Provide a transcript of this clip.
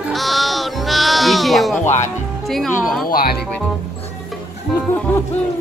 ยิ่งกว่าเมื่อวานอีก จริงเหรอ ยิ่งกว่าเมื่อวานอีกไปดู